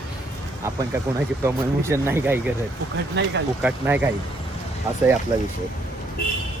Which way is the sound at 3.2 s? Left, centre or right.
Right.